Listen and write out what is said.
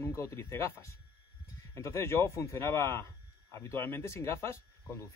Nunca utilicé gafas. Entonces yo funcionaba habitualmente sin gafas, conducía.